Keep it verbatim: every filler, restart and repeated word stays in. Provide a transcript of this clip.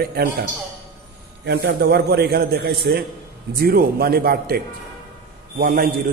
Enter. Enter দেওয়ার পরে এখানে দেখাইছে জিরো মানে বারটেক one nine zero.